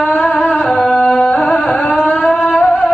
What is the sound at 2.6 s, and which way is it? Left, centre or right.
Music, centre.